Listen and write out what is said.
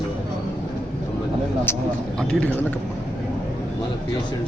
అటు ఇటు కదలకప్ప. మన పేషెంట్స్.